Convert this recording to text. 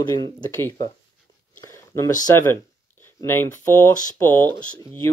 The keeper. Number 7. Name 4 sports